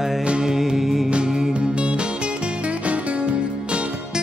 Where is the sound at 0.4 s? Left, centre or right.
Centre.